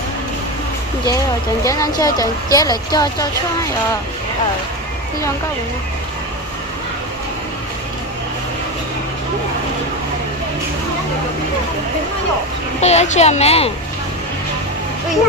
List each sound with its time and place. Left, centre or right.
1.6 s speech: centre
12.8 s a woman's voice: left